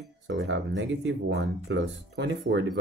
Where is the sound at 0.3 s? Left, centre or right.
Right.